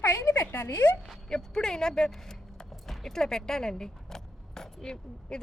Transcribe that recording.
పైన పెట్టాలి ఎప్పుడైనా, ఇట్లా పెట్టాలండి. ఇది.